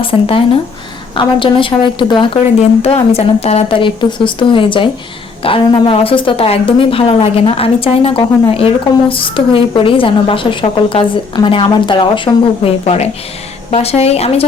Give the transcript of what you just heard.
আছেন, তাই না? আমার জন্য সবাই একটু দোয়া করে দিন তো, আমি যেন তাড়াতাড়ি একটু সুস্থ হয়ে যাই, কারণ আমার অসুস্থতা একদমই ভালো লাগে না। আমি চাই না কখনো এরকম অসুস্থ হয়ে পড়ি যেন বাসার সকল কাজ মানে আমার দ্বারা অসম্ভব হয়ে পড়ে। বাসায় আমি।